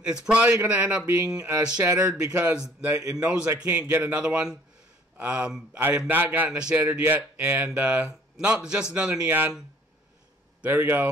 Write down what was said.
It's probably going to end up being shattered because it knows I can't get another one. I have not gotten a shattered yet, and no, just another neon. There we go.